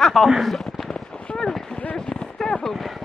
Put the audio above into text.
There's a stove.